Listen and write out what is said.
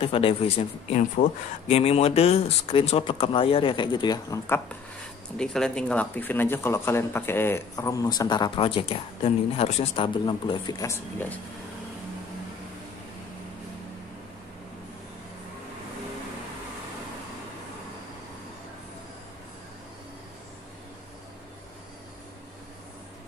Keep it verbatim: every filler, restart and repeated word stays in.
Ada device info, gaming mode, screenshot, rekam layar ya kayak gitu ya, lengkap. Jadi kalian tinggal aktifin aja kalau kalian pakai ROM Nusantara Project ya. Dan ini harusnya stabil enam puluh F P S guys.